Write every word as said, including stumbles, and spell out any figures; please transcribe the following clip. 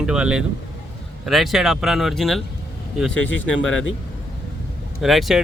పడలేదు. Right side apron original. ఇది చెసిస్ number అది. Right side.